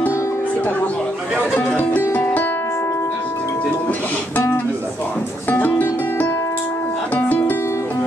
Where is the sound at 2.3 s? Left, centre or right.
Left.